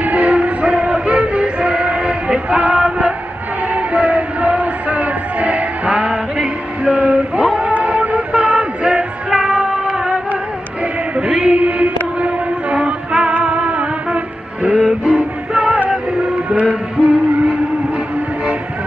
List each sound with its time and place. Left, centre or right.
0.0 s music: right
2.6 s music: right
8.3 s music: right
9.4 s child singing: right
11.1 s a sound: right
12.7 s music: right